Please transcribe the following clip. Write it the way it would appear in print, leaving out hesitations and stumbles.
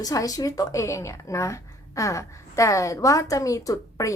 ใช้ชีวิตตัวเองเนี่ยนะ แต่ว่าจะมีจุดเปลี่ยน